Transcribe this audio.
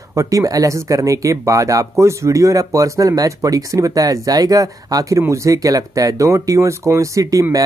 और team analysis करने के बाद आपको इस वीडियो में personal match prediction बताया जाएगा आखिर मुझे क्या लगता है दोनों टीमों से कौन सी टीम।